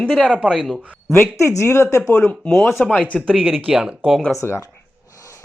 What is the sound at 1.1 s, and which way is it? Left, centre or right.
Speech, left.